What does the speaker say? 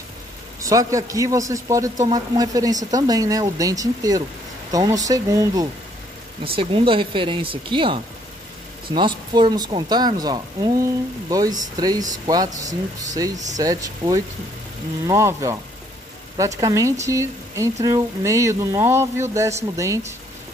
Só que aqui vocês podem tomar como referência também, né, o dente inteiro. Então, na segunda referência aqui, ó, se nós formos contarmos, ó, 1, 2, 3, 4, 5, 6, 7, 8, 9, ó. Praticamente entre o meio do 9 e o décimo dente.